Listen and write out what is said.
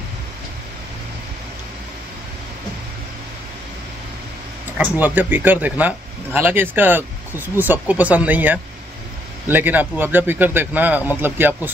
आप रूह अफ़ज़ा पीकर देखना, हालांकि इसका खुशबू सबको पसंद नहीं है, लेकिन आप रूह अफ़ज़ा पीकर देखना, मतलब कि आपको।